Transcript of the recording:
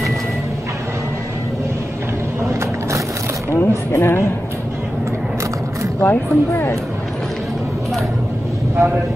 I'm just gonna buy some bread.